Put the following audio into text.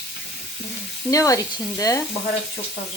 Ne var içinde? Baharat çok fazla.